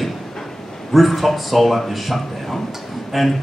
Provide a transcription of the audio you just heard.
Rooftop solar is shut down, and